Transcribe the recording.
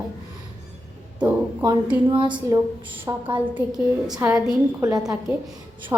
তো কন্টিনিউয়াস লোক সকাল থেকে সারাদিন খোলা থাকে।